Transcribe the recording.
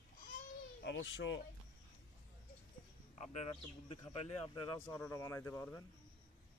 অবশ্য আপনারা একটু বুদ্ধি খাটাইলে আপনারাও চারোটা বানাইতে পারবেন।